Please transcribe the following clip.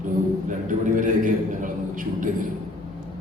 ഒരു 2 മണി വരെയൊക്കെ ഞങ്ങളന്ന് ഷൂട്ട് ചെയ്തിരുന്നു.